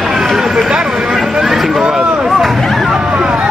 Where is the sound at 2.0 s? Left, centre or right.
Right.